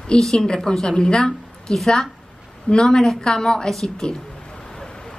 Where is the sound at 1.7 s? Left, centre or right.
Centre.